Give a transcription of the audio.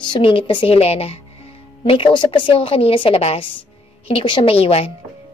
Sumingit na si Helena. May kausap kasi ako kanina sa labas. Hindi ko siya maiwan.